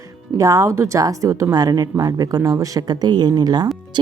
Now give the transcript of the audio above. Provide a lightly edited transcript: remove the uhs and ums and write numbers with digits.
ಯಾವುದು ಜಾಸ್ತಿ ಹೊತ್ತು ಮ್ಯಾರಿನೇಟ್ ಮಾಡಬೇಕು ಅನ್ನೋ ಅವಶ್ಯಕತೆ ಏನಿಲ್ಲ.